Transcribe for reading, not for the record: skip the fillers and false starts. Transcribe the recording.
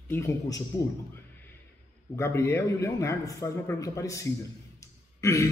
Em concurso público? O Gabriel e o Leonardo fazem uma pergunta parecida.